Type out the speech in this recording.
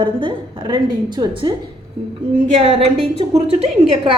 இருந்து 2 இன்ச்சு வச்சு இங்கே 2 இன்ச்சு குறிச்சிட்டு இங்கே.